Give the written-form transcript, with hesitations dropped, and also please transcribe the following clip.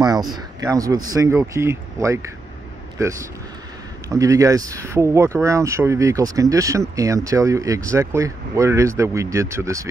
Miles. Comes with single key like this. I'll give you guys full walk around, show you vehicle's condition, and tell you exactly what it is that we did to this vehicle.